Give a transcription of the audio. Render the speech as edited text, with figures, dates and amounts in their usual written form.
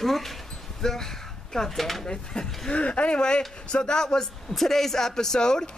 Poop the... God damn it. Anyway, so that was today's episode.